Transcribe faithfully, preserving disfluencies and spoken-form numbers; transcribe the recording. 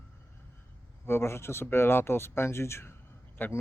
Wyobrażacie sobie lato spędzić? Tak.